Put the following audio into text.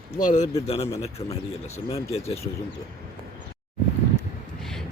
Bu arada bir dənə mənə köməklik eləsin. Mənim deyəcək sözüm bu.